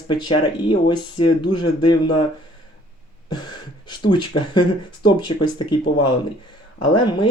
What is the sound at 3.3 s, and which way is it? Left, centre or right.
Speech, centre.